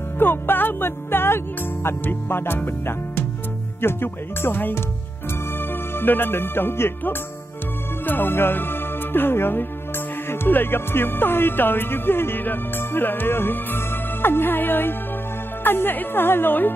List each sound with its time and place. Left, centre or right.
0.2 s music: left
3.8 s speech: left
5.9 s speech: left